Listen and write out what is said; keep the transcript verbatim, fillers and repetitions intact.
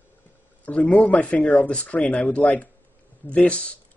Remove my finger off the screen, I would like this.